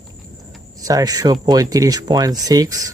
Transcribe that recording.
435.6।